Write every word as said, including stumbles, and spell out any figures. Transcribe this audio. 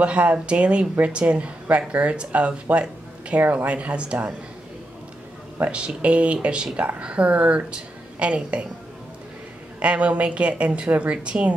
We'll have daily written records of what Caroline has done, what she ate, if she got hurt, anything. And we'll make it into a routine.